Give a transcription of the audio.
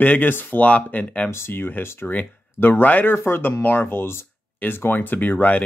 Biggest flop in MCU history. The writer for The Marvels is going to be writing.